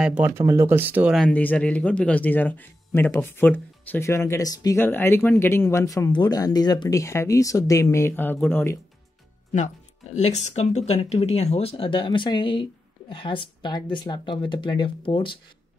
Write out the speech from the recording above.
I bought from a local store, and these are really good because these are made up of wood. So if you want to get a speaker, I recommend getting one from wood, and these are pretty heavy, so they make a good audio. Now let's come to connectivity and host. The MSI has packed this laptop with plenty of ports.